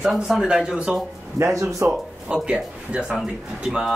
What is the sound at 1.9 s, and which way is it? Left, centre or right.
Speech, centre.